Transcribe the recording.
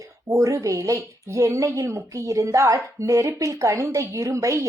ஒருவேளை எண்ணெயில் முக்கியிருந்தால் நெருப்பில் கனிந்த இரும்பை.